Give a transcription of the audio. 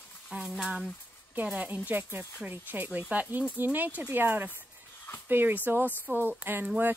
and get an injector pretty cheaply. But you need to be able to be resourceful and work.